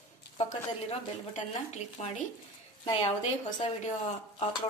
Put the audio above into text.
ಪಕ್ಕದಲ್ಲಿರೋ ಬೆಲ್ ಬಟನ್ನ ಕ್ಲಿಕ್ ಮಾಡಿ. ನಾ ಯಾವುದೇ ಹೊಸ ವಿಡಿಯೋ ಅಪ್ಲೋಡ್.